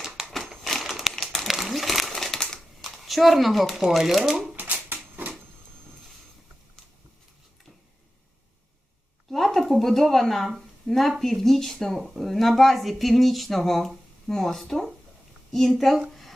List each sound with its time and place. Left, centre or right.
0.3 s crumpling: centre
1.1 s crumpling: centre
1.5 s crumpling: centre
2.2 s crushing: centre
2.8 s speech: centre
4.5 s typewriter: right
9.3 s a sound: centre
10.8 s a woman's voice: centre